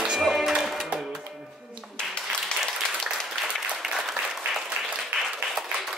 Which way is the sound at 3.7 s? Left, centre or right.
Centre.